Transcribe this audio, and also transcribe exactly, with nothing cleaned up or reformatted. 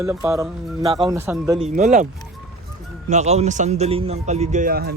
Alam, parang nakaw na sandali, no love? Nakaw na sandali ng kaligayahan.